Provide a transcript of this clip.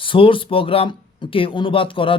Source প্রোগ্রামকে অনুবাদ করার।